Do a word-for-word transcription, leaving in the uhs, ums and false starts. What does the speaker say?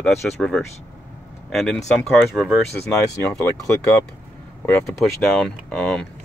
That's just reverse. And in some cars, reverse is nice and you don't have to like click up or you have to push down. Um,